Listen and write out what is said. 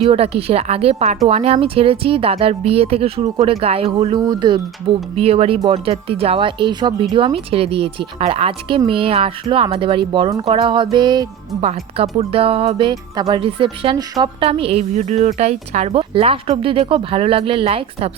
ভিডিওটা কিসের? আগে পার্ট 1-এ আমি ছেড়েছি দাদার বিয়ে থেকে শুরু করে গায়ে হলুদ, বিয়ে বাড়ি, বরযাত্রী যাওয়া, এইসব ভিডিও আমি ছেড়ে দিয়েছি। আর আজকে মেয়ে আসলো, আমাদের বাড়ি বরণ করা হবে, ভাত কাপড় দেওয়া হবে, তারপর রিসেপশন, সবটা আমি এই ভিডিওটাই ছাড়বো। লাস্ট অবধি দেখো, ভালো লাগলে লাইক।